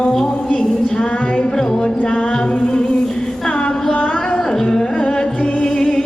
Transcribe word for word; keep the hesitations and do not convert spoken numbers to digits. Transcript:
องหญิงชายโปรดจำ ตามวาจี